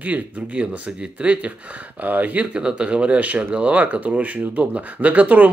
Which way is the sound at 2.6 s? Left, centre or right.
Right.